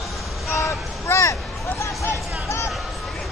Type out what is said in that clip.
Red.